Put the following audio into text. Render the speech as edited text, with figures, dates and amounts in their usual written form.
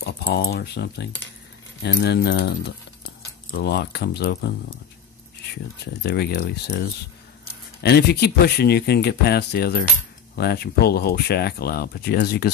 A pawl or something. And then the lock comes open. Should say, there we go, he says. And if you keep pushing, you can get past the other latch and pull the whole shackle out. But as you can